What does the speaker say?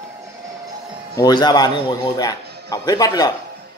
Ngồi ra bàn đi, ngồi về. Học hết mắt bây giờ.